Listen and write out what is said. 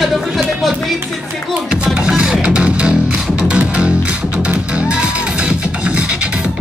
До выхода по 30 секунд. Погнали!